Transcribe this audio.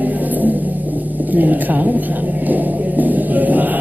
นี่ขาวขาว